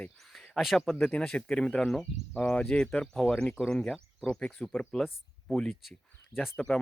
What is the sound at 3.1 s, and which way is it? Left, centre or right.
Speech, centre.